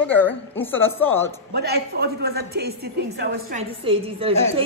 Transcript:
Sugar instead of salt. But I thought it was a tasty thing, so I was trying to say it is a little tasty.